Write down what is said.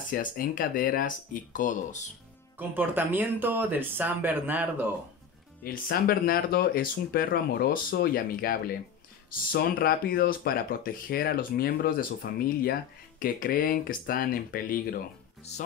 En caderas y codos. Comportamiento del San Bernardo. El San Bernardo es un perro amoroso y amigable. Son rápidos para proteger a los miembros de su familia que creen que están en peligro.